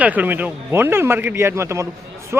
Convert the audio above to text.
ખેડૂત મિત્રો, ગોંડલ માર્કેટ યાર્ડમાં તમારું.